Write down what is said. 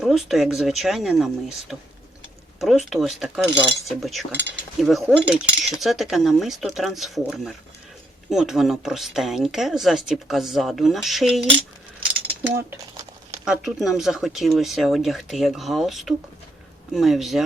Просто як звичайне намисто. Просто ось така застібочка. І виходить, що це таке намисто-трансформер. От воно простеньке, застібка ззаду на шиї. От. А тут нам захотілося одягти як галстук. Ми взяли.